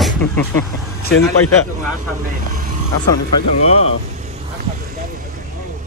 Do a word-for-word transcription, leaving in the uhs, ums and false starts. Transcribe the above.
Sen paikha. Assam ni phai tongo.